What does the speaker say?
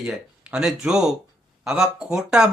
જાય. અને જો આવા ખોટા